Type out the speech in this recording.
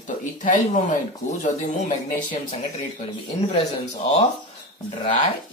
ତ ଇଥାଇଲ ବ୍ରୋମାଇଡ କୁ ଯଦି ମୁଁ ମ୍ୟାଗ୍ନେସିୟମ ସାଙ୍ଗେ ଟ୍ରିଟ୍ କରିବି in presence of dry.